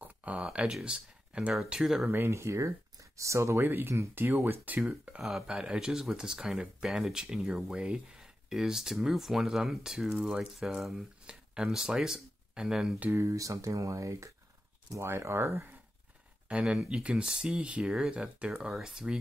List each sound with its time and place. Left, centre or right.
0.0 s speech: right
1.5 s speech: centre
2.0 s speech: right
5.5 s speech: centre
13.1 s speech: right
16.4 s speech: centre